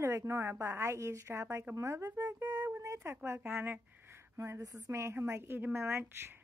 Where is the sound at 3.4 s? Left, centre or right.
Right.